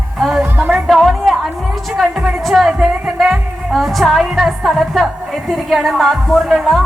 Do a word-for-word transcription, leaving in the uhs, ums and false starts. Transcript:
നമ്മുടെ ഡോളിയെ അന്വേഷിച്ച് കണ്ടുപിടിച്ച് ഇദ്ദേഹത്തിന്റെ ആ, ചായയുടെ സ്ഥലത്ത് എത്തിയിരിക്കുകയാണ്, നാഗ്പൂരിലുള്ള.